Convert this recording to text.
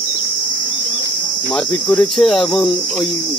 মারপিট করেছে এবং ওই।